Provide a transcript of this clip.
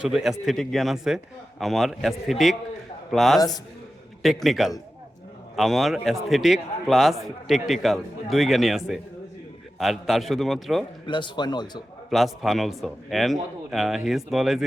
শুধু অ্যাস্থেটিক জ্ঞান আছে, আমার aesthetic plus technical, আমার aesthetic plus technical দুই জ্ঞানই আছে, আর তার শুধুমাত্র Plus fun also. Plus fun also, and his knowledge.